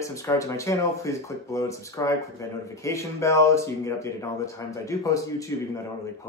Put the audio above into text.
Subscribe to my channel, please click below and subscribe, click that notification bell so you can get updated on all the times I do post YouTube, even though I don't really post.